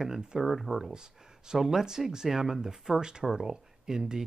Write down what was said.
And third hurdles. So let's examine the first hurdle in detail.